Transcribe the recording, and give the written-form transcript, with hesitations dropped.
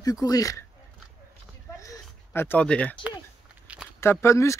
Plus courir. Attendez. T'as pas de muscle?